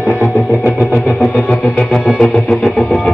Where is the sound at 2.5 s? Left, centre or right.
Centre.